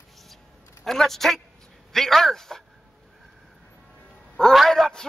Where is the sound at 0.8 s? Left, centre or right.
Centre.